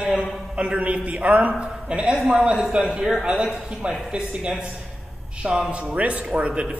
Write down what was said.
Him underneath the arm. And as Marla has done here, I like to keep my fist against Sean's wrist or the